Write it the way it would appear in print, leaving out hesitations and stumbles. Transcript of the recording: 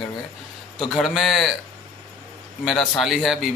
तो घर में मेरा साली है, बीवी।